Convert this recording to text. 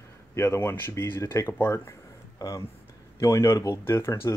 The other one should be easy to take apart. The only notable differences